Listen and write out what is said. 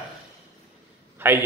Hay.